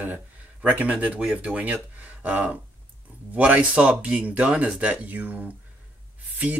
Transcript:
Recommended way of doing it. What I saw being done is that you feed